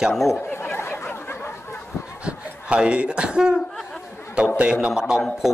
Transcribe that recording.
ចឹងហើយទៅទេសនៅម្ដុំភូ។